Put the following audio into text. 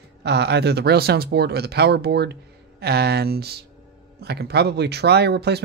Either the Railsounds board or the power board, and I can probably try a replacement.